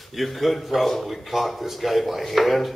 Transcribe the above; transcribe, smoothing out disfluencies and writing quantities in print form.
You could probably caulk this guy by hand.